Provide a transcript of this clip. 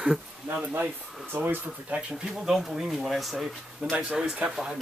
Now the knife, it's always for protection. People don't believe me when I say the knife's always kept behind.